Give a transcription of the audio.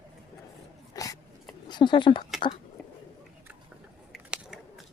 순서 좀 바꿀까?